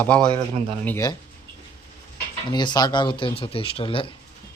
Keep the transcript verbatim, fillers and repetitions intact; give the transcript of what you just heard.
ಅಭಾವ ಇರೋದ್ರಿಂದ ನನಗೆ ನನಗೆ ಸಾಕಾಗುತ್ತೆ ಅನಿಸುತ್ತೆ ಇಷ್ಟರಲ್ಲೇ.